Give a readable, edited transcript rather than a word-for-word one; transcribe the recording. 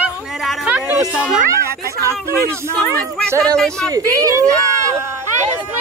Man, I done ran so much money, I think my feet is numb. Say that little shit.